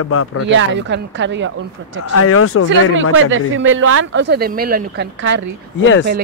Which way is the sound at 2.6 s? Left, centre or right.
Right.